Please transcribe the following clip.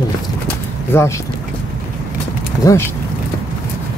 Zašto? Zašto?